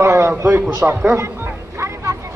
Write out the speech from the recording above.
Doi cu șapcă.